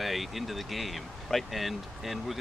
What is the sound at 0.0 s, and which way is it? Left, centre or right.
Speech, centre.